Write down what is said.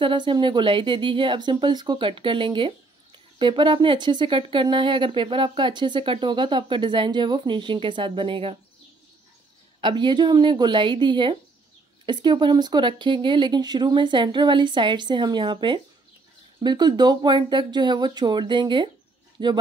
तरह से हमने गोलाई दे दी है। अब सिंपल इसको कट कर लेंगे। पेपर आपने अच्छे से कट करना है। अगर पेपर आपका अच्छे से कट होगा तो आपका डिज़ाइन जो है वो फिनिशिंग के साथ बनेगा। अब ये जो हमने गोलाई दी है इसके ऊपर हम इसको रखेंगे, लेकिन शुरू में सेंटर वाली साइड से हम यहाँ पे बिल्कुल 2 पॉइंट तक जो है वो छोड़ देंगे। जो